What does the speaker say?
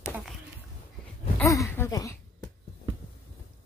Okay. Okay.